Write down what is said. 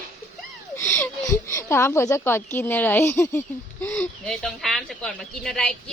ถามเพิ่นซะก่อนกินแนวใด เลยต้องถามซะก่อนว่ากินอะไร กิ